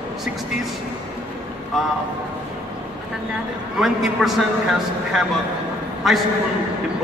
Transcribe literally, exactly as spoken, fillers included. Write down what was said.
sixties, uh, Matanda. twenty percent has have a high school diploma.